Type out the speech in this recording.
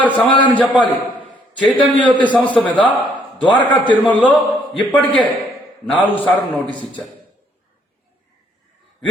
సమాధానం చెప్పాలి. చైతన్య జ్యోతి సంస్థ మీద ద్వారకా తిరుమలలో ఇప్పటికే 4 సార్లు నోటీస్ ఇచ్చారు.